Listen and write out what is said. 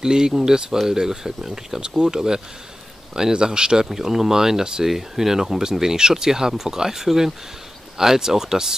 Legendes, weil der gefällt mir eigentlich ganz gut, aber eine Sache stört mich ungemein, dass die Hühner noch ein bisschen wenig Schutz hier haben vor Greifvögeln, als auch das